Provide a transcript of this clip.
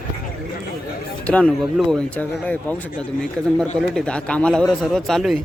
मित्रांनो, बबलू भाऊ यांच्याकडे पाहू शकता तुम्ही, एकच नंबर क्वालिटी. कामाला वगैरे सर्व चालू आहे.